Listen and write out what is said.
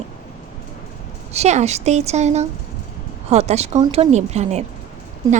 সে আসতেই চায় না। হতাশ কণ্ঠ নিভ্রানের। না।